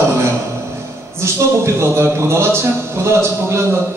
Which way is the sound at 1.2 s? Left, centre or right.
Right.